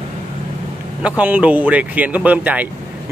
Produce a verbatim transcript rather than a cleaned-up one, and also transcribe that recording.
Nó không đủ để khiến con bơm chạy.